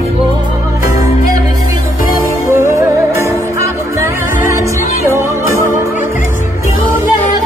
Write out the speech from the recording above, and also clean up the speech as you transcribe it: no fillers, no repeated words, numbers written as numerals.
Every feeling, every word, I've imagined it all. You never.